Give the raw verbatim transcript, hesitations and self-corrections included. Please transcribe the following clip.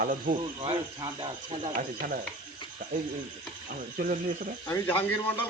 কালো ধূপ। আচ্ছা, ছানা। এই এই, চলে এসে। আমি জাহাঙ্গীর মন্ডল।